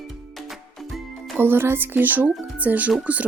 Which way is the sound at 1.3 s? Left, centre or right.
Right.